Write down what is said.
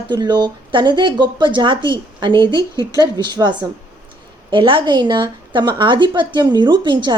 జాతుల్లో తనదే గొప్ప జాతి అనేది హిట్లర్ విశ్వాసం. ఎలాగైనా తమ ఆధిపత్యం నిరూపించాలి.